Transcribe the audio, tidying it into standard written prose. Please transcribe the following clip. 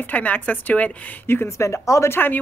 Lifetime access to it. You can spend all the time you